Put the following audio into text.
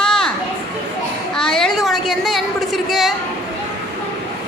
எழுது. உனக்கு எந்த எண் பிடிச்சிருக்கு?